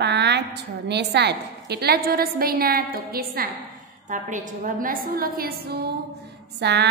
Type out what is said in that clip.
5, 6 ને 7. કેટલા ચોરસ બન્યા? તો કે 7. તો આપણે જવાબમાં શું લખીશું? 7.